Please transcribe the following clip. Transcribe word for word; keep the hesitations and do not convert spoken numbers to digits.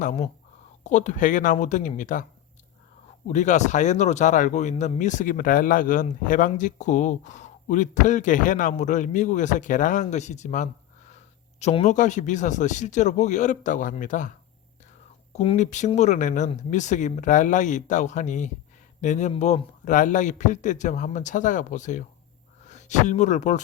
나무, 꽃회개나무 등입니다. 우리가 사연으로 잘 알고 있는 미스김 라일락은 해방 직후 우리 털개회나무를 미국에서 개량한 것이지만 종묘값이 비싸서 실제로 보기 어렵다고 합니다. 국립식물원에는 미스김 라일락이 있다고 하니 내년 봄 라일락이 필 때쯤 한번 찾아가 보세요. 실물을 볼